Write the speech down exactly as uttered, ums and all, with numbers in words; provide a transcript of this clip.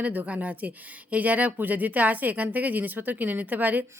দোকান আছে। এই যারা পুজো দিতে আসে এখান থেকে জিনিসপত্র কিনে নিতে পারে।